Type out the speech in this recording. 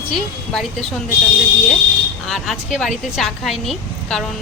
বাড়িতে সন্ধে টন্ধে দিয়ে। আর আজকে বাড়িতে চা খাইনি, কারণ